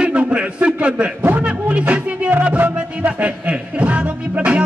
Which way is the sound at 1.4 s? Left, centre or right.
Right.